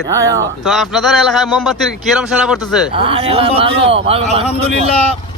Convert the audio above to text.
তো আপনাদের এলাকায় মোমবাতির কিরম সারা পড়তেছে? আলহামদুলিল্লাহ।